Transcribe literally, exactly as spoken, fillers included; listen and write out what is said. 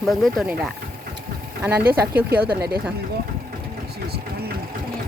เบิ่งด้วยตัวนี้ล่ะ อันนั้นเด้สักเขียวๆตัวไหนเด้สัก นี่ก็สี่สิบพัน.